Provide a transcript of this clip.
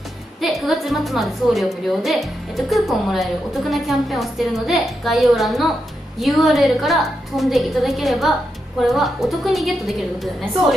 で、9月末まで送料無料で、クーポンもらえるお得なキャンペーンをしてるので、概要欄の URL から飛んでいただければ、これはお得にゲットできるってことだよね。そう。